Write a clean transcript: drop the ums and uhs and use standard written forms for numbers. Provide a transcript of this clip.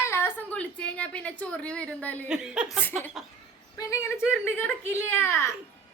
എല്ലാ ദിവസം കുളിച്ചു കഴിഞ്ഞാ പിന്നെ ചൊറി വരും തലയില്. പിന്നെ ഇങ്ങനെ ചുരുണ്ട് കിടക്കില്ല.